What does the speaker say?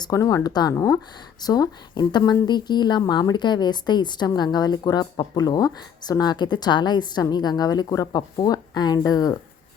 వండుతాను. సో ఎంతమందికి ఇలా మామిడికాయ వేస్తే ఇష్టం గంగవల్లి కూర పప్పులో. సో నాకైతే చాలా ఇష్టం ఈ గంగవల్లి కూర పప్పు అండ్.